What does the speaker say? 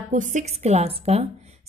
आपको 6 क्लास का।